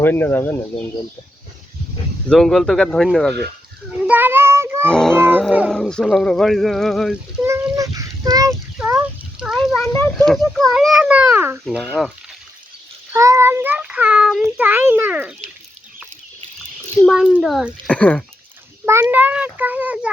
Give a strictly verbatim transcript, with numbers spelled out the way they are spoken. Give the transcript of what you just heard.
ধন্য যাবে না জঙ্গল তো, জঙ্গল তোকে ধন্য যাবে। চলো আমরা বাড়ি যাই। না না, ওই বান্দর কিছু করে না। না, ওই বান্দর খাম চাই না। বান্দর বান্দরের কাছে।